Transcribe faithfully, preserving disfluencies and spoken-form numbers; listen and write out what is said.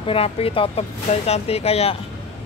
Rapi, totop, cantik kayak.